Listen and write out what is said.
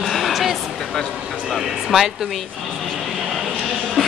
Muncesc. Smile to me.